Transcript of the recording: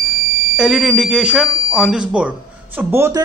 LED indication on this board. So both the